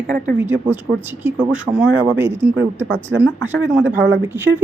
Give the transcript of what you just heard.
একটা video post করছি, কী করবো, সময়ের অভাবে এডিটিং করে উঠতে পারছিলাম না। আশা করি তোমাদের ভালো লাগবে। কিসের?